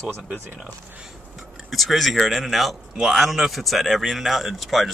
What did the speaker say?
Wasn't busy enough. It's crazy here at In-N-Out. Well, I don't know if it's at every In-N-Out. It's probably just